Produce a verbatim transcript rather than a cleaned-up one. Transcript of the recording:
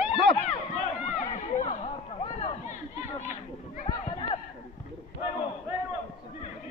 ضرب.